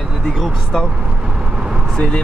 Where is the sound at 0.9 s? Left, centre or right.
Right.